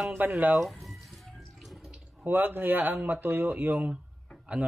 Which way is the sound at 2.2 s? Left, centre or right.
Right.